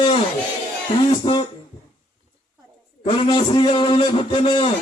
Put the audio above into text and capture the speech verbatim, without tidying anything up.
క్రీస్తు కరుణాశ్రీ గర్భములో పుట్టెను.